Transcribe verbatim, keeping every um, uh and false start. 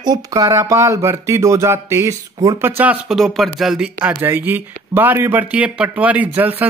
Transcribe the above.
उप कार्यपाल भर्ती दो हजार तेईस गुण पचास पदों पर जल्दी आ जाएगी। बारहवीं भर्ती है पटवारी जल।